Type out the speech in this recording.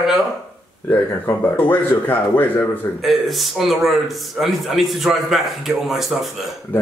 Now? Yeah, you can come back. So where's your car? Where's everything? It's on the road. I need to drive back and get all my stuff there.